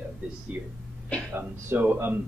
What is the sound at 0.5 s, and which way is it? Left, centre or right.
Speech, centre.